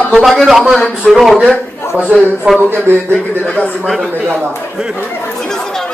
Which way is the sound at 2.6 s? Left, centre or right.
Right.